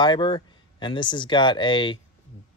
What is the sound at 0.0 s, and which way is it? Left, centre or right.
Speech, centre.